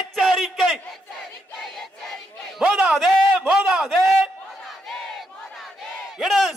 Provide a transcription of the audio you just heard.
எச்சரிக்கை. மோதாதே மோதாதே. இடது.